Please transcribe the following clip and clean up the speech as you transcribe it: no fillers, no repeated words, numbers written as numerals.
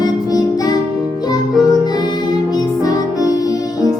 Цвіте яблуневі сади.